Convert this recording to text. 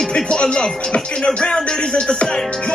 People I love, looking around, it isn't the same.